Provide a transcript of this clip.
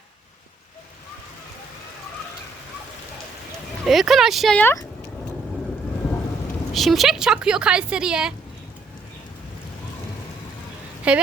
Yakın aşağıya. Şimşek çakıyor Kayseri'ye.